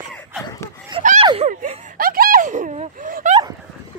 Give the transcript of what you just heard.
Okay.